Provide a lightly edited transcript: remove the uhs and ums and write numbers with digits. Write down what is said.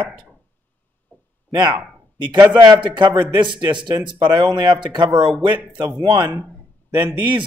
Now, because I have to cover this distance, but I only have to cover a width of 1, then these